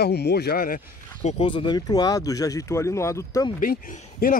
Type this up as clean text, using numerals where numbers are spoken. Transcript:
Arrumou já, né? Colocou os andames pro lado, já ajeitou ali no lado também. E na